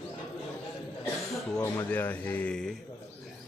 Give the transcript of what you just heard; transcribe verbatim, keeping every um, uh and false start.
सुवामध्ये आहे.